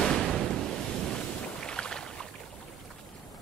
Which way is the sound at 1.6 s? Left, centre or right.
Centre.